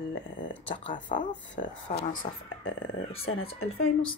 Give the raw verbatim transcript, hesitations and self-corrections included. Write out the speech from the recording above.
الثقافة في فرنسا في سنة ألفين.